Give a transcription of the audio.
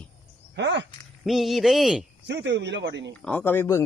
ฮะ มีอีกเด้ ซื้อตื่มอีกแล้วบ่เดี๋ยวนี้ เอาก็ไปเบิ่ง